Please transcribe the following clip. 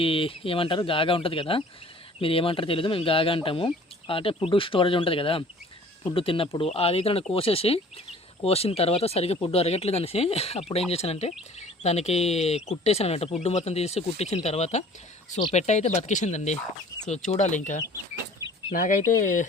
ఏమంటారు, గాగా ఉంటుంది కదా, మీరు ఏమంటారో తెలియదు, మేము గాగా అంటాము. అంటే ఫుడ్ స్టోరేజ్ ఉంటుంది కదా, ఫుడ్ తిన్నప్పుడు అదైతే నన్ను కోసిన తర్వాత సరిగ్గా ఫుడ్ అరగట్లేదు అనేసి అప్పుడు ఏం చేశానంటే దానికి కుట్టేసాను అన్నట్టు. ఫుడ్ మొత్తం తీసి కుట్టించిన తర్వాత సో పెట్ట అయితే బతికేసిందండి. సో చూడాలి ఇంకా. నాకైతే.